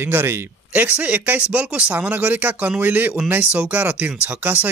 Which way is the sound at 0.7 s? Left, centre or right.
Right.